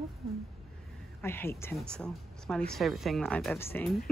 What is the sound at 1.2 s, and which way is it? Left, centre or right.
Speech, centre.